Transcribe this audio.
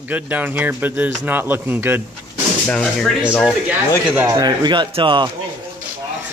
Good down here, but it's not looking good down here at all. Look at that. All right, we got.